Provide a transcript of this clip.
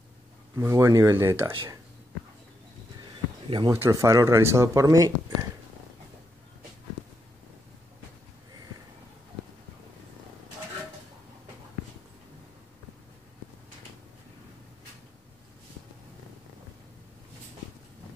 Muy buen nivel de detalle. Les muestro el farol realizado por mí.